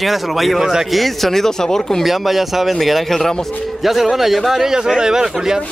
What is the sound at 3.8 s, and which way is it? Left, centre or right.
A man's voice, centre.